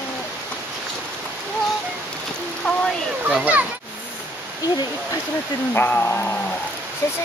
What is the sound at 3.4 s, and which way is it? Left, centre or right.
Speech, right.